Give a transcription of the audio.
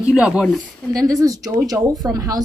Kile wa bona. And then this is Jojo from House.